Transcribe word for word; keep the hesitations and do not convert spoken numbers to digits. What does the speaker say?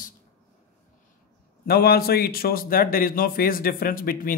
Now also it shows that there is no phase difference between.